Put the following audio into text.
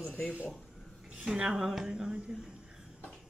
The table. No, I wasn't going to.